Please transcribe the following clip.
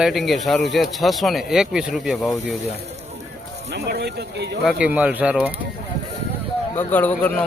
Lighting એ સારું છે. 621 રૂપિયા ભાવ થયો છે. બાકી માલ સારો, બગાડ વગરનો.